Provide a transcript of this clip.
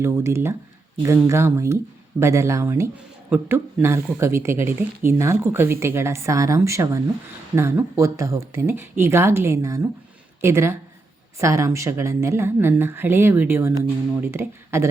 ನಿಲ್ಲುವುದಿಲ್ಲ, ಗಂಗಾಮಯಿ, ಬದಲಾವಣೆ, ಒಟ್ಟು 4 ಕವಿತೆಗಳಿದೆ. ಈ 4 ಕವಿತೆಗಳ ಸಾರಾಂಶವನ್ನು ನಾನು ಓದ್ತಾ ಹೋಗ್ತೇನೆ. ಈಗಾಗಲೇ ನಾನು ಇದರ ಸಾರಾಂಶಗಳನ್ನೆಲ್ಲ ನನ್ನ ಹಳೆಯ ವಿಡಿಯೋವನ್ನು ನೀವು ನೋಡಿದರೆ ಅದರ.